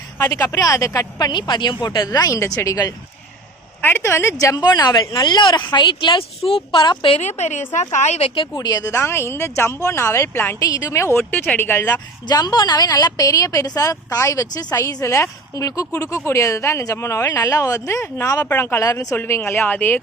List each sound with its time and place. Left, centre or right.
0.2 s speech: left
0.5 s speech: left
1.2 s a woman's voice: left
2.4 s a woman's voice: left
3.8 s speech: left
6.7 s speech: left
8.5 s a woman's voice: left
8.9 s speech: left
10.6 s a woman's voice: left
11.3 s speech: left
12.3 s a woman's voice: left
15.0 s speech: left
18.9 s a woman's voice: left
19.1 s speech: left